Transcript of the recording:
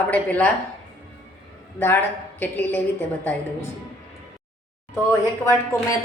આપણે પહેલાં દાળ કેટલી લેવી તે બતાવી દઉં છું. તો એક વાટકો મેં.